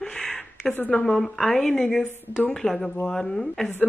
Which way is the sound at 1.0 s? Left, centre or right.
Centre.